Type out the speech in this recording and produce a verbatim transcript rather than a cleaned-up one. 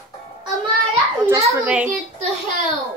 Amara, Well, just for me. never get the hell.